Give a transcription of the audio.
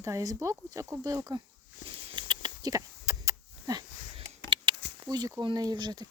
Та і збоку ця кобилка. Тікай. Пузіко у неї вже таке.